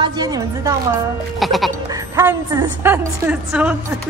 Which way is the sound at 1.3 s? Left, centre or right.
Centre.